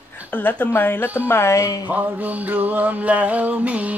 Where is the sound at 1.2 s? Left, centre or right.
Left.